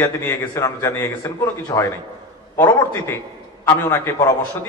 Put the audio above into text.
নিয়ে গেছেন, অনেক নিয়ে গেছেন, কোনো কিছু হয় নাই। পরবর্তীতে আমি ওনাকে পরামর্শ।